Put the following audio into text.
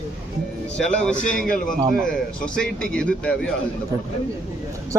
சில விஷயங்கள் வந்து சொசைட்டிக்கு எது தேவையோ அது இந்த படத்துல.